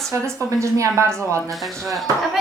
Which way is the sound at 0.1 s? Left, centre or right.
Right.